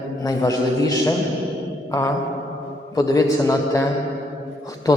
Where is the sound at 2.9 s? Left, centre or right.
Centre.